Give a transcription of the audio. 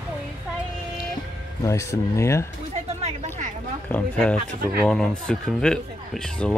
Nice and near compared to the one on Sukhumvit, which is a